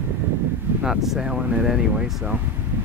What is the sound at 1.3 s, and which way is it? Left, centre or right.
Speech, centre.